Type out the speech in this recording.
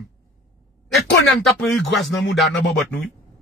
E kounye a nou t ap pran rigwaz nan mouda, nan bòbòt nou wi.